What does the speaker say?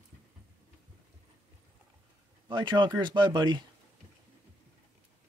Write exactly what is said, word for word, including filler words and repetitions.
Bye, Chonkers. Bye, buddy.